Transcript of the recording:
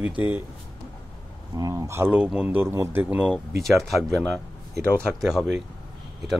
পৃথিবীতে ভালো মন্দর মধ্যে কোনো বিচার থাকবে না, এটাও থাকতে হবে। এটা।